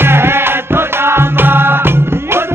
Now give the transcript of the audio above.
कहे तो जामा।